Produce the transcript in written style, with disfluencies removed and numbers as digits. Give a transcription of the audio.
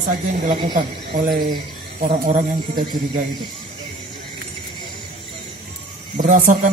Saja yang dilakukan oleh orang-orang yang kita curigai itu. Berdasarkan